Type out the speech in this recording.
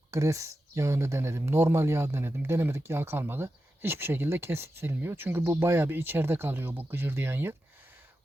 Gres yağını denedim. Normal yağ denedim. Denemedik yağ kalmadı. Hiçbir şekilde kesilmiyor. Çünkü bu bayağı bir içeride kalıyor bu gıcırdayan yer.